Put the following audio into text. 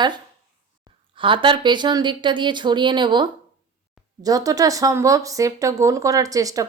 হাতার পেছন দিকটা দিয়ে ছড়িয়ে নেব। যতটা সম্ভব শেপটা গোল করার চেষ্টা।